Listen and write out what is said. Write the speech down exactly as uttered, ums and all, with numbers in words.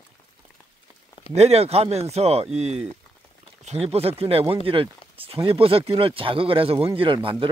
내려가면서 이 송이버섯균의 원기를, 송이버섯균을 자극을 해서 원기를 만들어.